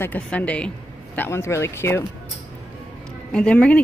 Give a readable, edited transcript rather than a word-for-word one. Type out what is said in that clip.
Like a sundae. That one's really cute. And then we're gonna